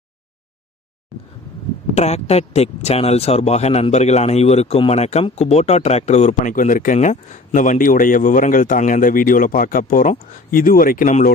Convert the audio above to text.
Tractor tech channel சார்பாக நண்பர்கள் அனைவருக்கும் வணக்கம். குபோட்டா டிராக்டர் விற்பனைக்கு வந்திருக்குங்க. இந்த வண்டியுடைய விவரங்கள் தாங்க இந்த வீடியோவில் பார்க்க போகிறோம். இதுவரைக்கும் நம்மளோட